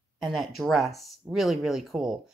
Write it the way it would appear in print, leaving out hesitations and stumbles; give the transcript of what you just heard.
And that dress. Really, really cool.